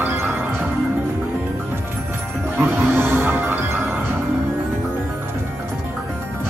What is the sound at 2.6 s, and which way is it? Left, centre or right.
Music, right.